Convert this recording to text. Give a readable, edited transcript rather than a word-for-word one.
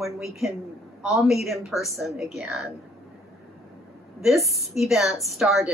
When we can all meet in person again. This event started.